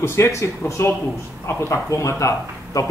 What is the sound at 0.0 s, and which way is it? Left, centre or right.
A man's voice, left.